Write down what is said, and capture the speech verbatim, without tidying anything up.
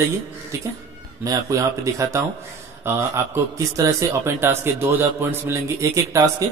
जाइए, ठीक है। मैं आपको यहाँ पे दिखाता हूँ आपको किस तरह से ओपन टास्क के दो हज़ार पॉइंट्स मिलेंगे एक एक टास्क के।